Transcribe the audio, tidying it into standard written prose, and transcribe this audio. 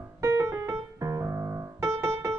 (no speech)